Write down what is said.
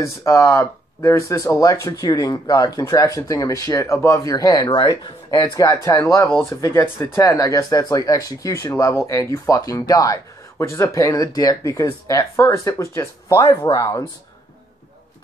There's this electrocuting contraption thingamashit above your hand, right? And it's got 10 levels. If it gets to 10, I guess that's like execution level, and you fucking die. Which is a pain in the dick, because at first it was just 5 rounds.